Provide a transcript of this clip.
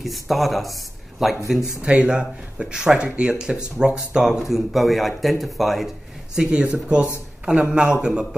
Stardust, like Vince Taylor, the tragically eclipsed rock star with whom Bowie identified, Ziggy is of course an amalgam of